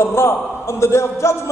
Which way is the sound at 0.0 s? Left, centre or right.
Left.